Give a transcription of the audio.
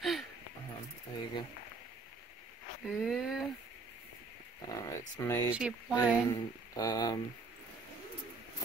There you go. Ooh. It's made Cheap wine. In.